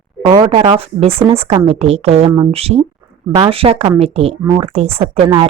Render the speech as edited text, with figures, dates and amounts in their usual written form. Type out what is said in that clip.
Order of business committee K M. Munshi, Bhasha committee Murthy Satyanarayana.